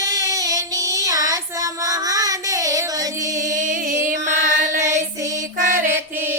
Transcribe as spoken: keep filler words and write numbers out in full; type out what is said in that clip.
એની આસ Mahadevji. Himalaya શિખરેથી.